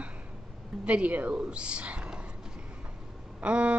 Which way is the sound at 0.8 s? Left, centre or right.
Right.